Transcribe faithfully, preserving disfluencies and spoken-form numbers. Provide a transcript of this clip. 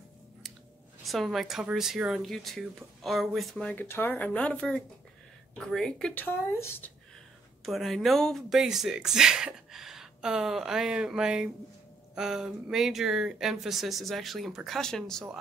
Some of my covers here on YouTube are with my guitar. I'm not a very great guitarist, but I know basics. uh, I my uh, major emphasis is actually in percussion, so.